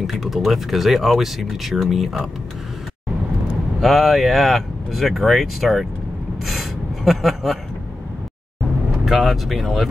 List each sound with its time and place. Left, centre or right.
0.0 s speech: centre
3.8 s speech: centre
9.0 s speech: centre